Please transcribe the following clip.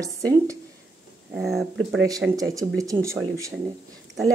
Preparation চাইছে bleaching সলিউশনের। তাহলে।